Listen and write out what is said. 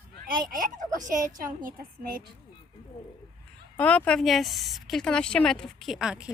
Ej, a jak długo się ciągnie ta smycz? O, pewnie z kilkanaście metrów.